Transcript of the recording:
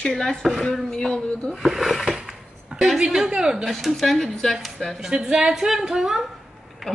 Şeyler söylüyorum, iyi oluyordu. Bir video gördüm. Aşkım sen de düzelt istersen. İşte düzeltiyorum, tamam.